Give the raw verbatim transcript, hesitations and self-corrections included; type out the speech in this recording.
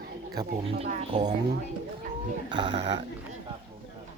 ครับผมของ อ่า